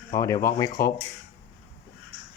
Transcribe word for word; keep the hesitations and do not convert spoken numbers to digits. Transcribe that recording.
เพราะเดี๋ยวบล็อกไม่ครบ